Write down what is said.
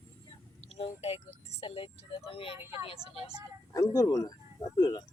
নৌকায় ঘুরতে চলে একটু, তুমি এদিকে নিয়ে চলে আসলে। আমি করবো না, আপনারা।